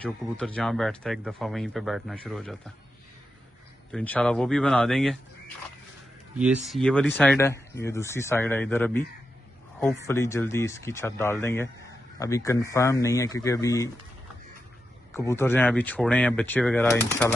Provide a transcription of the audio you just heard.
जो कबूतर जहाँ बैठता है एक दफ़ा वहीं पे बैठना शुरू हो जाता है। तो इंशाल्लाह वो भी बना देंगे। ये वाली साइड है, ये दूसरी साइड है। इधर अभी होपफुली जल्दी इसकी छत डाल देंगे। अभी कंफर्म नहीं है क्योंकि अभी कबूतर जो हैं अभी छोड़े हैं बच्चे वगैरह, इंशाल्लाह।